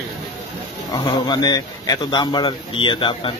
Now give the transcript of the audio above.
ও, মানে এত দাম বাড়ার ইয়েতে আপনার।